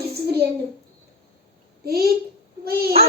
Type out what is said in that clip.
2-0 yendim. Değil. Vay.